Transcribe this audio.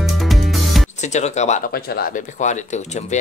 Xin chào tất cả các bạn đã quay trở lại với Bách Khoa Điện tử.vn.